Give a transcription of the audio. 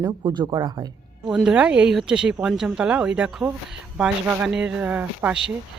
পুজো করা হয়। বন্ধুরা, এই হচ্ছে সেই পঞ্চমতলা। ওই দেখো বাঁশবাগানের পাশে।